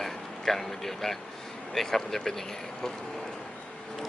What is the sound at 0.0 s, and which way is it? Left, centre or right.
Speech, centre.